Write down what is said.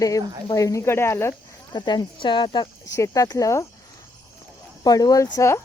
ते बहिणीकडे आलं तर त्यांच्या आता शेतातलं पडवलचं.